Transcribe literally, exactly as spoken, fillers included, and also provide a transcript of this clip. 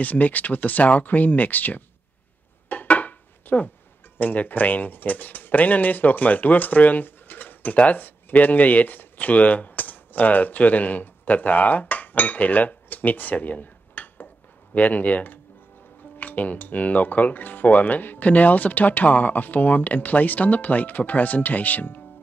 Is mixed with the sour cream mixture. So, wenn der Kren jetzt drinnen ist, nochmal durchrühren. Und das werden wir jetzt zur, äh, zu den Tatar am Teller mitservieren. Werden wir in Nockerl formen. Quenelles of tartare are formed and placed on the plate for presentation.